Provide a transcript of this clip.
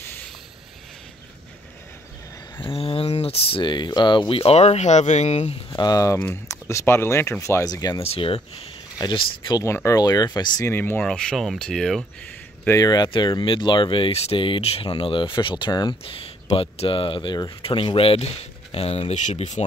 And let's see, we are having the spotted lanternflies again this year. I just killed one earlier. If I see any more, I'll show them to you. They are at their mid-larvae stage. I don't know the official term, but they are turning red, and they should be forming.